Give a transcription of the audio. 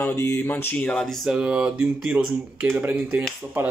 Di Mancini di un tiro che praticamente viene stoppata.